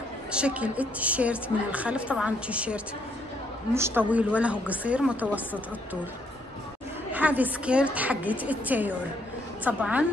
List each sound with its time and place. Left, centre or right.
0.3 s a woman's voice: centre
7.1 s a woman's voice: centre